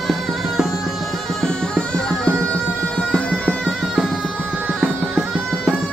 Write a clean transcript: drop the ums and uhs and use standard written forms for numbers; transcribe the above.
(no speech)